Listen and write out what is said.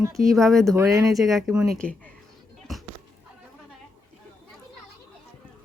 কীভাবে ধরে এনেছে কাকিমুনিকে।